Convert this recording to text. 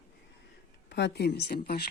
Patiğimizin baş.